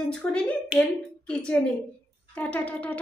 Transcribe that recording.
Change করে নিই, দেন কিচেনে। Tata tata.